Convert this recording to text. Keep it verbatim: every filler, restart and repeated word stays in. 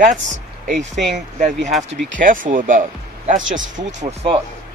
That's a thing that we have to be careful about. That's just food for thought.